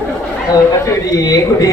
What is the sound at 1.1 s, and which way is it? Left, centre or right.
Speech, left.